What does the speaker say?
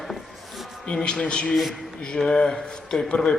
I myslím si, že v tej prvej